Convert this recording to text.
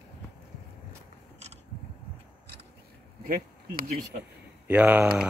오케이? 인증샷. 야.